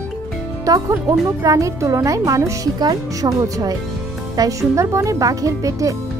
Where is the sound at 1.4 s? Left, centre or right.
Right.